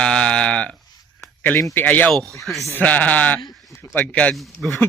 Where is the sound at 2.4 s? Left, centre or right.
Centre.